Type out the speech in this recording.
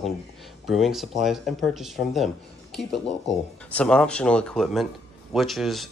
Brewing Supplies and purchase from them. Keep it local. Some optional equipment, which is